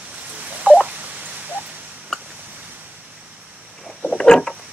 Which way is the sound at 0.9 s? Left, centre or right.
Right.